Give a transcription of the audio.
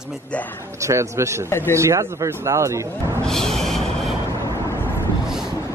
Transmission. She has the personality.